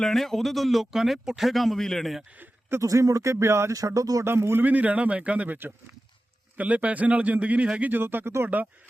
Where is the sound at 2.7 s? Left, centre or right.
Right.